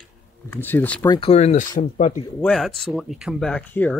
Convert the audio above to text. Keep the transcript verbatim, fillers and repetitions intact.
You can see the sprinkler in this, I'm about to get wet, so let me come back here.